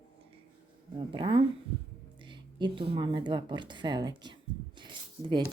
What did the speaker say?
Dobra. I tu mamy dwa portfeleki. Dwie.